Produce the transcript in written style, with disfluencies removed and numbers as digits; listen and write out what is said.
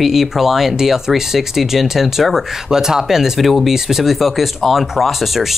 HPE ProLiant DL360 Gen 10 server. Let's hop in. This video will be specifically focused on processors.